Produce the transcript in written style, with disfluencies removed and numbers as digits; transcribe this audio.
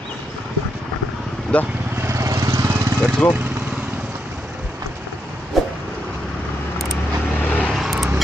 The let's go.